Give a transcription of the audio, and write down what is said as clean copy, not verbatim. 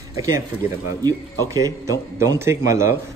I can't forget about you. Okay, don't take my love.